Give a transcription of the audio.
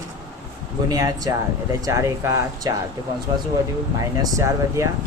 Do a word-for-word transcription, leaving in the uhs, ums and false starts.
ગુણ્યા ચાર, એટલે ચાર એકા ચાર. તો કૌંસમાં શું વધ્યું? માઇનસ ચાર વધ્યા.